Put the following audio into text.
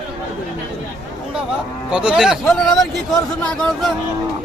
কতদিন? কি করছো না করছো?